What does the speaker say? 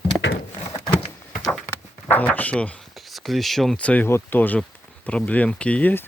Так що з кліщом цей год тоже проблемки є.